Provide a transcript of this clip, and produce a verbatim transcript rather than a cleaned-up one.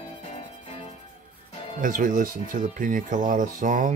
As we listen to the Pina Colada song.